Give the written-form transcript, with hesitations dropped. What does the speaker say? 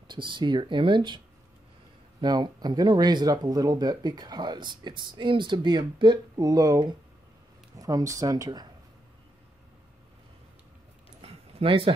to see your image. Now, I'm going to raise it up a little bit because it seems to be a bit low from center. It's nice to